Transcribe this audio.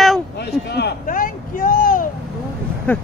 Nice car. Thank you.